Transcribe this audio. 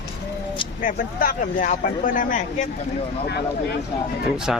แม่เปิ้นตัก จะเอาปันเปิ้นนะแม่ เก็บ สาธุ สา